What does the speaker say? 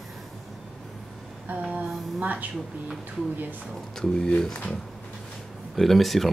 March will be 2 years old. 2 years. Wait, let me see from.